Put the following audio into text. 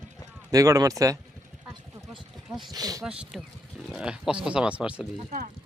দেখি কটা মারছে। কষ্ট কষ্ট কষ্ট কষ্ট। কসকসা মাছ মারছে দেখি।